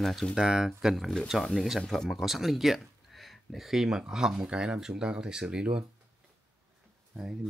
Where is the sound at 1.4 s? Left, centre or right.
Centre.